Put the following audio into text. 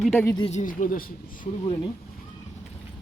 টুকিটাকি দিয়ে জিনিসগুলো দিয়ে শুরু করে নিই।